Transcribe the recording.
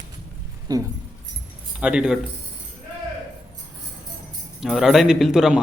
ఇంకా అటు ఇటు కట్టు. రెడీ అయింది, పిలుతురమ్మా.